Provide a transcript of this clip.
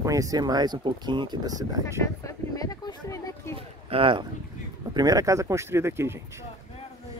Conhecer mais um pouquinho aqui da cidade. Essa casa foi a primeira construída aqui. Ah, a primeira casa construída aqui, gente.